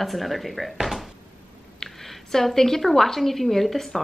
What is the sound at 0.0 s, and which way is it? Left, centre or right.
Speech, centre.